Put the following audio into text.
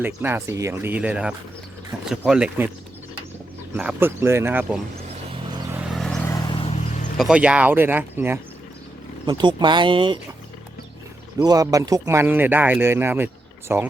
เหล็กหน้าสีอย่างดีเลยนะครับ เฉพาะเหล็กเนี่ย หนาปึกเลยนะครับผม แล้วก็ยาวด้วยนะเนี่ย บรรทุกไม้ หรือว่าบรรทุกมันเนี่ยได้เลยนะครับเนี่ยสอง